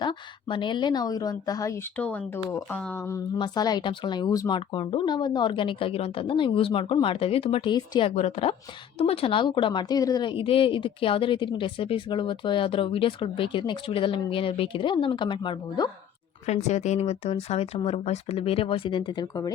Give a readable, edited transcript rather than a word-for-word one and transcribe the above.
ಮನೆಯಲ್ಲೇ ನಾವು ಇರುವಂತಹ ಎಷ್ಟೋ ಒಂದು ಮಸಾಲೆ ಐಟಮ್ಸ್ಗಳನ್ನ ಯೂಸ್ ಮಾಡಿಕೊಂಡು ನಾವು ಅದನ್ನ ಆರ್ಗ್ಯಾನಿಕ್ ಆಗಿರುವಂಥದ್ದನ್ನ ನಾವು ಯೂಸ್ ಮಾಡ್ಕೊಂಡು ಮಾಡ್ತಾಯಿದ್ವಿ. ತುಂಬ ಟೇಸ್ಟಿಯಾಗಿ ಬರೋ ಥರ ತುಂಬ ಚೆನ್ನಾಗೂ ಕೂಡ ಮಾಡ್ತೀವಿ. ಇದಕ್ಕೆ ಯಾವುದೇ ರೀತಿ ನಿಮ್ಗೆ ರೆಸಿಪೀಸ್ಗಳು ಅಥವಾ ಯಾವ್ದಾದ್ರು ವೀಡಿಯೋಸ್ಗಳು ಬೇಕಿದ್ರೆ, ನೆಕ್ಸ್ಟ್ ವೀಡಿಯೋದಲ್ಲಿ ನಿಮ್ಗೆ ಏನಾದ್ರು ಬೇಕಿದ್ರೆ ನಮಗೆ ಕಮೆಂಟ್ ಮಾಡ್ಬೋದು. ಫ್ರೆಂಡ್ಸ್, ಇವತ್ತು ಸಾವಿತ್ರಮ್ಮವ್ರ ವಾಯ್ಸ್ ಬದಲು ಬೇರೆ ವಾಯ್ಸ್ ಇದೆ ಅಂತ ತಿಳ್ಕೊಬೇಡಿ.